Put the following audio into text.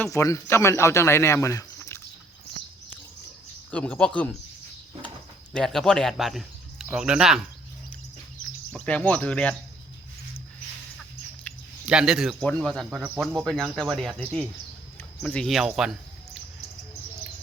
งฝนจักมันเอาจังไหนแน่มื้อนี้ ครึ้มก็พอครึ้ม แดดก็พอแดดบาดนี้ออกเดินทาง บักแตงโมถือแดด ย่านได้ถือฝนว่าซั่นฝนบ่เป็นหยังแต่ว่าแดดนี่ที่ มันสิเหี่ยวก่อน